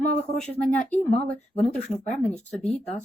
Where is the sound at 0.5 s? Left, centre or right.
Centre.